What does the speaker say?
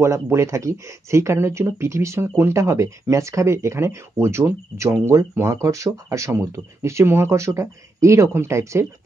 বলে থাকি। সেই কারণের জন্য পৃথিবীর সঙ্গে কোনটা হবে ম্যাচ খাবে? এখানে ওজোন, জঙ্গল, মহাকর্ষ আর সমুদ্র। নিশ্চয়ই মহাকর্ষটা। এইরকম টাইপসের।